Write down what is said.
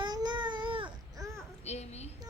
ఏమి?